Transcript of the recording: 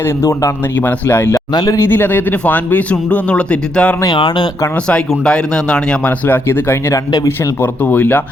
എന്തുകൊണ്ടാണെന്ന് എനിക്ക് മനസ്സിലായില്ല. നല്ല രീതിയിൽ അദ്ദേഹത്തിന് ഫാൻ ബേസ് ഉണ്ട് എന്നുള്ള തെറ്റിദ്ധാരണയാണ് കണ്ണൻ സായിക്ക് ഉണ്ടായിരുന്നതെന്നാണ് ഞാൻ മനസ്സിലാക്കിയത്. കഴിഞ്ഞ 2 എവിഷനിൽ പുറത്തു പോയില്ല.